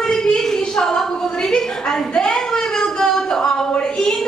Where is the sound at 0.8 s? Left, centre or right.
Centre.